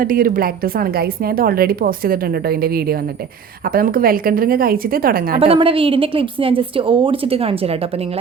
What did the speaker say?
ഈ ഒരു ബ്ലാക്ക് ഡ്രസ്സാണ് ഗൈസ്. ഞാൻ ഇത് ഓൾറെഡി പോസ്റ്റ് ചെയ്തിട്ടുണ്ട് കേട്ടോ ഇതിന്റെ വീഡിയോ വന്നിട്ട്. അപ്പോൾ നമുക്ക് welcome drink കഴിച്ചിട്ട് തുടങ്ങാം. അപ്പോൾ നമ്മുടെ വീടിന്റെ ക്ലിപ്സ് ഞാൻ ജസ്റ്റ് ഓടിച്ചിട്ട് കാണിച്ചു തരാം കേട്ടോ. അപ്പോൾ നിങ്ങളെ.